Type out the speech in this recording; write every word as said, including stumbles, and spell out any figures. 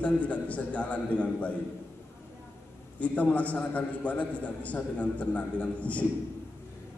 Tidak bisa jalan dengan baik. Kita melaksanakan ibadah tidak bisa dengan tenang, dengan khusyuk.